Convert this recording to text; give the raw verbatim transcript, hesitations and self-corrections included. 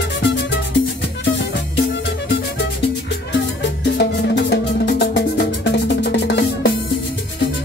(no speech)